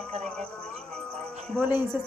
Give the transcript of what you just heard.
करेंगे, गुरुजी नहीं पाएंगे। बोले इनसे।